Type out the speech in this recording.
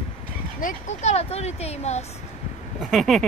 根っこから取れています。